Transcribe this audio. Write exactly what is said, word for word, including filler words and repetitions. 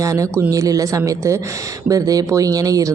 ഞാൻ കുഞ്ഞിലുള്ള സമയത്ത് വെറുതെ പോയി ഇങ്ങനെ ഇരുന്ന്.